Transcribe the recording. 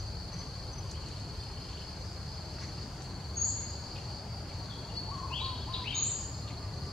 (no speech)